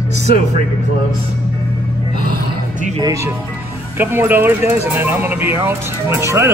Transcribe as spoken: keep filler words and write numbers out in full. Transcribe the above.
So freaking close. Ah, deviation. A couple more dollars, guys, and then I'm gonna be out. I'm gonna try to